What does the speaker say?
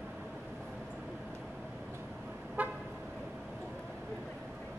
(no speech)